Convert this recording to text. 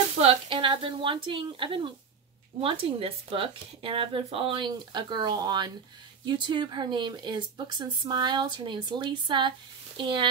A book, and I've been wanting this book, and I've been following a girl on YouTube. Her name is Books and Smiles. Her name's Lisa, and